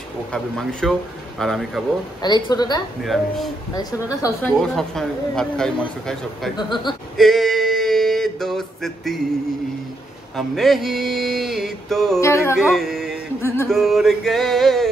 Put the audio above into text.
ও খাবে মাংস আর আমি খাবো। আর এই ছোটটা নিরামিষ। আর এই ছোটটা সবসময় ও সবসময় ভাত খাই, মাংস খাই, সব খাই। এ দোস্তি হাম নেহি তোড়েঙ্গে তোড়েঙ্গে।